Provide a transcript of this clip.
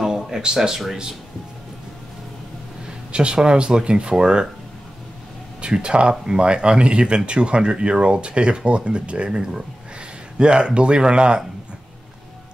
Accessories. Just what I was looking for to top my uneven 200-year-old table in the gaming room. Yeah, believe it or not.